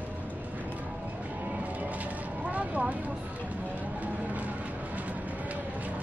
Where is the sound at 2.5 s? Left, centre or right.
Right.